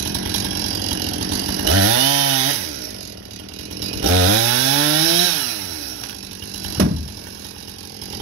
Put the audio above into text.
(no speech)